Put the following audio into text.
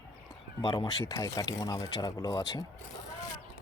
12 মাসি থাই কাটিমন আমের চারাগুলোও আছে।